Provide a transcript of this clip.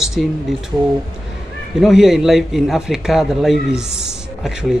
Due to, here in life in Africa, the life is actually.